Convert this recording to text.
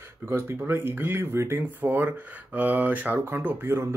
Because people were eagerly waiting for Shah Rukh Khan to appear on the